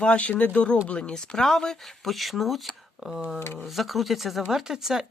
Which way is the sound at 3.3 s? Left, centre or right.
Left.